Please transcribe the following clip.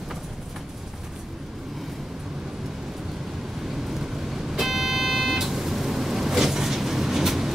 (no speech)